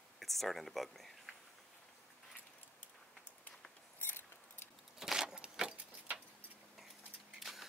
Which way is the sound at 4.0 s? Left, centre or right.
Left.